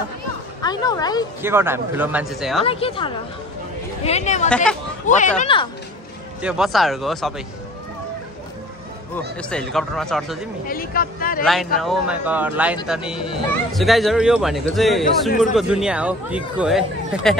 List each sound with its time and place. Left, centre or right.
0.6 s speech: centre
1.4 s speech: centre
2.6 s a woman's voice: centre
6.4 s speech: centre
9.4 s speech: centre
10.7 s speech: left
11.4 s speech: centre